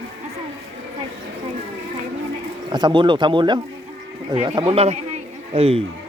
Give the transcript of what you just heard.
เอาใส่ ใส่นี่แม่ เอาทำบุญลูก ทำบุญแล้ว เออ เอาทำบุญมา เออ